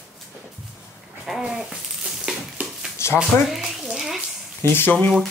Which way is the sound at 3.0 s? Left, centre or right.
Left.